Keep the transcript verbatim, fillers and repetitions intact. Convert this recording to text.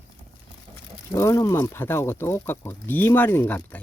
저놈만 바닥하고 똑같고 네 마리인가 보다.